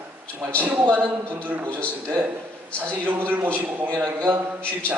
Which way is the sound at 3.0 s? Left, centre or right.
Right.